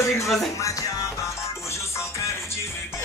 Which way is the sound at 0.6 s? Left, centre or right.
Left.